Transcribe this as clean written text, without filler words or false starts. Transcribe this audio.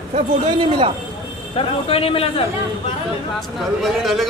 Sir photo ही नहीं मिला। Sir photo ही नहीं मिला सर। कल वाले डालेगा।